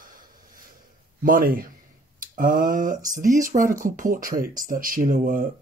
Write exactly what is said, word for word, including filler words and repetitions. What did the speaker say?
Money. Uh, so these radical portraits that Schiele were